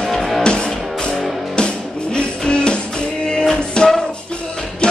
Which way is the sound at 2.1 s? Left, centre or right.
Left.